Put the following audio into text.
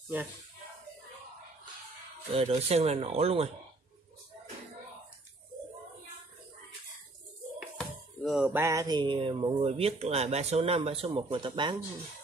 Nha. Rồi đổ xăng là nổ luôn rồi. G3 thì mọi người biết là 3 số 5, 3 số 1 người ta bán.